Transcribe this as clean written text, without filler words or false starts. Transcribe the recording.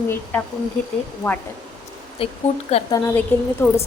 मीठ टाकून घेते वाटण. ते कूट करताना देखील मी थोडंसं.